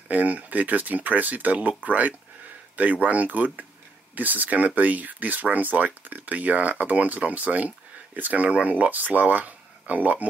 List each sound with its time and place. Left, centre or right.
0.1 s speech: right